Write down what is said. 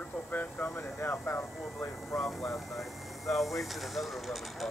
Triple fin coming, and now I found a four-bladed prop last night. So I wasted another 11 bucks.